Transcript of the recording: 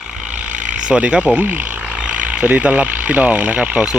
สวัสดีครับผม สวัสดีต้อนรับพี่น้องนะครับเข้าสู่